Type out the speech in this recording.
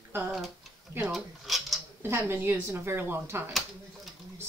You know, it hadn't been used in a very long time.